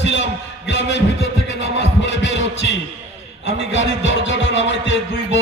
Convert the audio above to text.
ছিলাম, গ্রামের ভিতর থেকে নামাজ পড়ে বের হচ্ছি। আমি গাড়ির দরজাটা নামাইতে দুই।